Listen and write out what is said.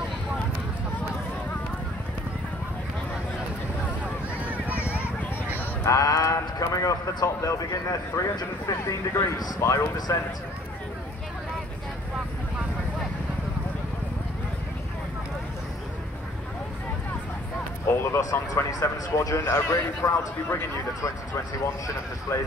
And coming off the top, they'll begin their 315-degree spiral descent. All of us on 27 Squadron are really proud to be bringing you the 2021 Chinook displays.